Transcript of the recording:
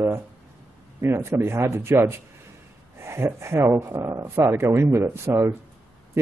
You know, it's going to be hard to judge how far to go in with it. So.